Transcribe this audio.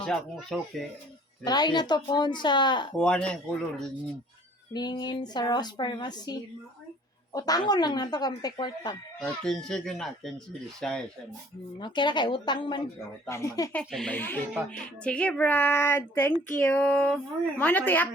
Sa akong suki. Try na to phone sa Kuha na yung kulo lingin. Lingin sa Rose Pharmacy. Utangon lang nato kami te kwarta. Kay 15 ko na, 15 size. Ano. Okay ra kay utang man. Utang man. Sa 20 pa. Sige, Brad. Thank you. Mo na to.